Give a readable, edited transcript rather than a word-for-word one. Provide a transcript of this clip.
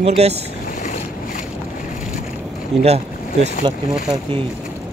Timur guys, pindah ke sebelah timur lagi.